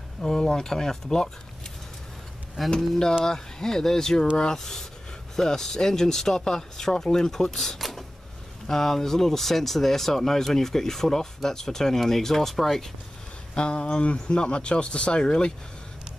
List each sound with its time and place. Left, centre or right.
0.2 s speech: centre
2.6 s speech: centre
3.3 s speech: centre
13.6 s speech: left